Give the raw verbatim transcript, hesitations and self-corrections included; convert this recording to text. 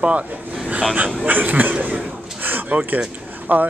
Spot. Oh no. Okay. Uh,